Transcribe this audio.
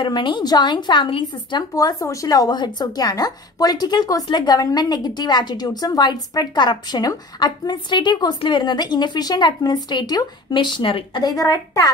Ceremony, joint family system, poor social overheads ഒക്കെയാണ്. Political കോസ്റ്റിൽ government negative ആറ്റിറ്റ്യൂഡ്സും wide spread കറപ്ഷനും. Administrative കോസ്റ്റിൽ വരുന്നത് inefficient administrative machinery, അതായത് red.